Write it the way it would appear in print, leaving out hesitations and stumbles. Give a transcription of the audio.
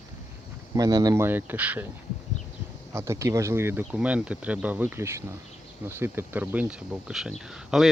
У мене немає кишень. А такі важливі документи треба виключно носити в торбинці або в кишені. Але